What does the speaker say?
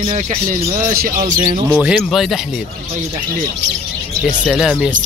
كحلين ماشي البينو. مهم بيضة حليب. بيضة حليب. يا سلام يا.